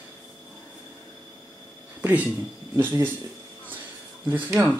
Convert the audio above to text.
Плесени. Если есть лист хрена,